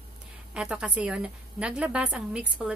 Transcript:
Eto kasi yon, naglabas ang Myx.